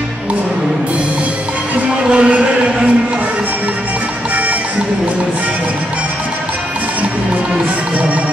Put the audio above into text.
No volveré a cantarte si te molesta, si te molesta.